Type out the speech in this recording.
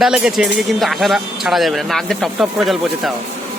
লেগেছে এদিকে, কিন্তু আশা ছাড়া যাবে না, নাক দিয়ে টপ টপ করে জল পড়ছে তাও।